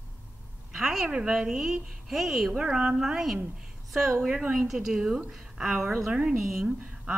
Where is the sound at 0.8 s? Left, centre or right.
Centre.